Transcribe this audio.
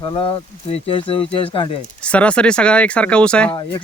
त्याला 43-44 कांडे आहेत. सरासरी सगळा एकसारखा ऊस आहे. हा, एक.